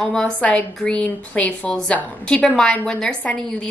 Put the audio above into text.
Almost like green playful zone. Keep in mind when they're sending you these